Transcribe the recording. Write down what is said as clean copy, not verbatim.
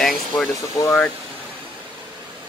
Thanks for the support.